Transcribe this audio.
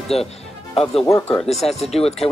Of the worker. This has to do with, can